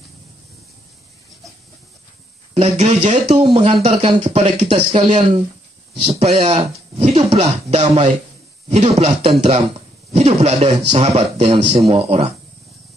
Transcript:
Nah, gereja itu menghantarkan kepada kita sekalian supaya hiduplah damai, hiduplah tentram, hiduplah sahabat dengan semua orang.